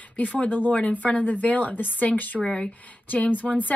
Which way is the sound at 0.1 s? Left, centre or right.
Left.